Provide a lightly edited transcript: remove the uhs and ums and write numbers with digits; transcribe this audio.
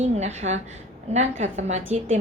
ๆ นะคะ นั่งขัดสมาธิเต็ม